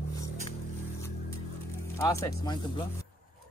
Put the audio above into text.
Asta e, se mai întâmplă.